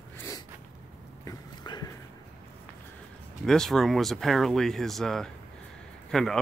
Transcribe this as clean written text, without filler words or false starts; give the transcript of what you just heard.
This room was apparently his kind of